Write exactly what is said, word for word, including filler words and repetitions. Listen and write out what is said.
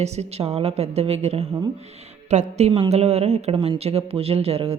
చాలా పెద్ద విగ్రహం. ప్రతి మంగళవారం ఇక్కడ మంచిగా పూజలు జరుగుతాయి.